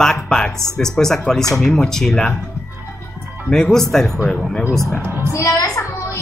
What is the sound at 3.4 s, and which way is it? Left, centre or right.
Speech, centre.